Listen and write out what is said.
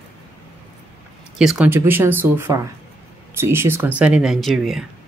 His contribution so far to issues concerning Nigeria.